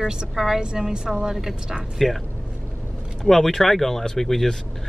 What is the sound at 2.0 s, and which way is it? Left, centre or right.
Speech, centre.